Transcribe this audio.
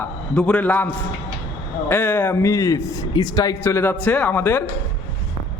দুপুরে lunch. Miss, strike চলে যাচ্ছে আমাদের।